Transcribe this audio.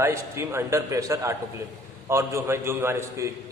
By steam under pressure autoclave. और जो हमारी जो भी हमारे उसके।